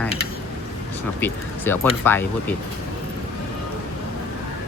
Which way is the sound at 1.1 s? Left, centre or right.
Centre.